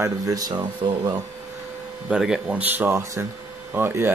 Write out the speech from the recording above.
I had a vid, so I thought, well, better get one starting. But yeah,